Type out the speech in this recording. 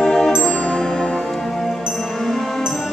(no speech)